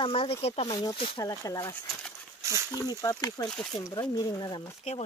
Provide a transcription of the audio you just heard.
Nada más de qué tamañote está la calabaza. Aquí mi papi fue el que sembró y miren nada más, qué bonito.